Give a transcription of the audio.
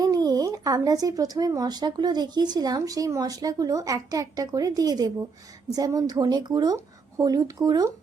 নিয়ে আমরা যে প্রথমে মশলাগুলো দেখিয়েছিলাম সেই মশলাগুলো একটা একটা করে দিয়ে দেব, যেমন ধনে গুঁড়ো, হলুদ গুঁড়ো।